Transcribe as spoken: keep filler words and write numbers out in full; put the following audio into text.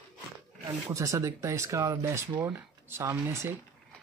And कुछ ऐसा दिखता है इसका डैशबोर्ड सामने से।